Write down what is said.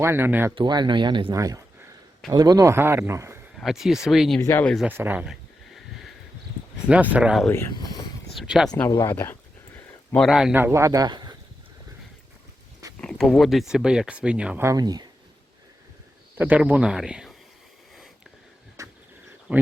Актуально, не актуально, я не знаю. Але воно гарно. А ці свині взяли і засрали. Засрали. Сучасна влада. Моральна влада поводить себе як свиня в гавні. Татарбунари.